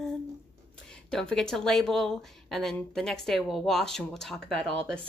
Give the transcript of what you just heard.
Don't forget to label, and then the next day we'll wash and we'll talk about all this.